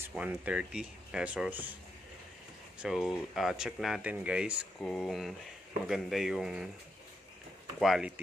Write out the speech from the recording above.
130 pesos. So, check natin guys kung maganda yung quality.